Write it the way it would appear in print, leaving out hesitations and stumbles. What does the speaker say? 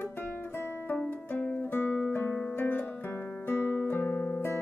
(no speech)